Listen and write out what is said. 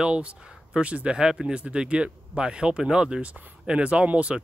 Versus the happiness that they get by helping others. And it's almost a